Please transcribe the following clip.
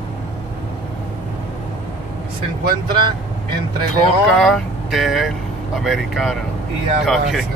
Se encuentra entre Troca de Americano. Y No, I'm kidding.